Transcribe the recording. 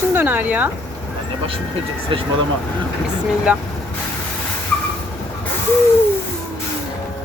Döner ya. Ne başım dönecek, saçmalama. Bismillah.